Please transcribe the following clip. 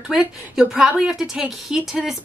With. You'll probably have to take heat to this.